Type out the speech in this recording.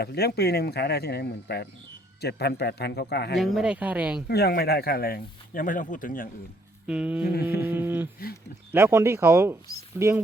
เลี้ยงปีหนึ่งมันขายได้ที่ไหน18,000 7,000 8,000เขากล้าให้ ยังไม่ได้ค่าแรง ยังไม่ได้ค่าแรง ยังไม่ต้องพูดถึงอย่างอื่น อืมแล้วคนที่เขาเลี้ยง